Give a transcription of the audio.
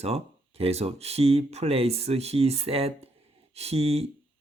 계속 he plays, he said, he.